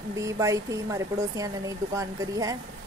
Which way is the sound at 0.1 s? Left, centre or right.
Centre.